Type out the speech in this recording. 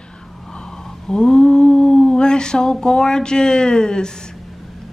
Ooh, that's so gorgeous.